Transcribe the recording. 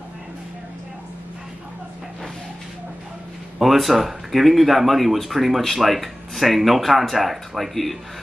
Melissa, giving you that money was pretty much like saying no contact. Like,